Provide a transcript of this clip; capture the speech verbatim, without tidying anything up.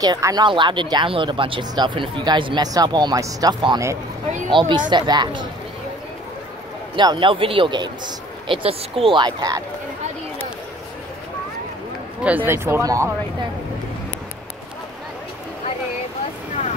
I'm not allowed to download a bunch of stuff, and if you guys mess up all my stuff on it, I'll be set back. No, no video games. It's a school iPad. And how do you know this? Because they told Mom. Right there.